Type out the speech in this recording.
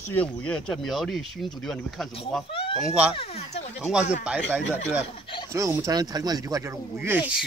4月5月在苗栗新竹地方，你会看什么花？桐花。桐花是白白的，对吧？所以我们常常台湾有句话叫做“五月雪。”